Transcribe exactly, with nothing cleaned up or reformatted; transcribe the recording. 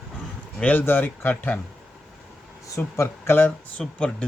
Veldhari cotton, super colour, super.